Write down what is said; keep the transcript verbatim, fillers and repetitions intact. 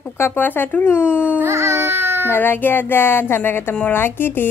Buka puasa dulu. Nggak lagi adzan, sampai ketemu lagi di.